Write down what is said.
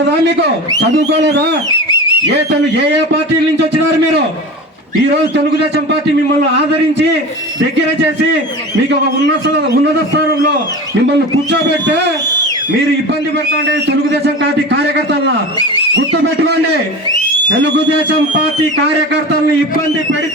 మీకు చదువుకోలేదా? ఏ ఏ పార్టీల నుంచి వచ్చినారు మీరు? ఈ రోజు తెలుగుదేశం పార్టీ మిమ్మల్ని ఆదరించి దగ్గర చేసి మీకు ఒక ఉన్నత స్థానంలో మిమ్మల్ని కూర్చోబెడితే మీరు ఇబ్బంది పెడతా ఉంటే తెలుగుదేశం పార్టీ కార్యకర్తలను గుర్తు పెట్టుకోండి. తెలుగుదేశం పార్టీ కార్యకర్తలను ఇబ్బంది పెడితే.